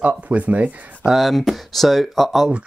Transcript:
Up with me. So I'll